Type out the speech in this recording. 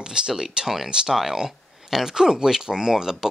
Vasily tone and style. And I could have wished for more of the book.